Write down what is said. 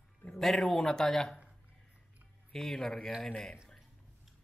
Perunata ja hiilaria enemmän.